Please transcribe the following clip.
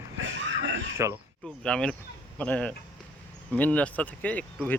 চলো একটু গ্রামের মানে মেন রাস্তা থেকে একটু।